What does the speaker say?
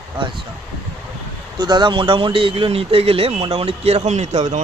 আচ্ছা, তো দাদা মোটামুটি এগুলো নিতে গেলে মোটামুটি কীরকম নিতে হবে তোমার?